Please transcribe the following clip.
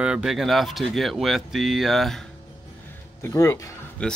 Big enough to get with the group. This